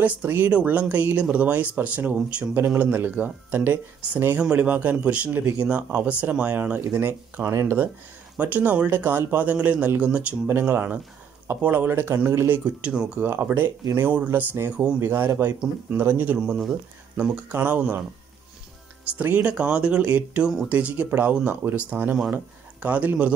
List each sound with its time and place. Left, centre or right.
0.0 s speech: right
11.9 s speech: right
12.8 s speech: centre
13.2 s speech: right
16.3 s speech: centre
19.0 s speech: right